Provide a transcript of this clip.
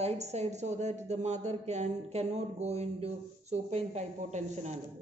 Right side so that the mother cannot go into supine hypotension and all.